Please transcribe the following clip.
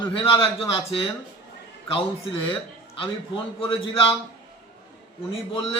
Convener একজন আছেন কাউন্সিলের, আমি ফোন করেছিলাম, উনি বললেন।